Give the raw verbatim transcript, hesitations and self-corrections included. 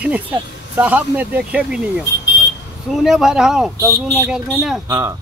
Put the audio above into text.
साहब मैं देखे भी नहीं हूँ, सुने भर हूँ कौरू नगर में ना। हाँ।